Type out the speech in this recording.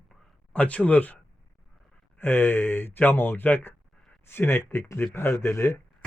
Açılır cam olacak. Sineklikli, perdeli.